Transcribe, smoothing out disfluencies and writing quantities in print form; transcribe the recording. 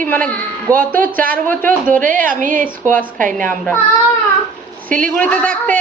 মানে গত 4 বছর ধরে আমি স্কোয়াশ খাই না। আমরা শিলিগুড়িতে থাকতে।